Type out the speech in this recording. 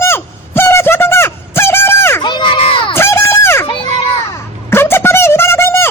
세월호 기억공간 철거하라! 철거하라! 철거하라! 철거하라! 건축법을 위반하고 있는.